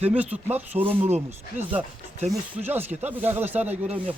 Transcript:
Temiz tutmak sorumluluğumuz. Biz de temiz tutacağız ki tabii ki arkadaşlar da görevini.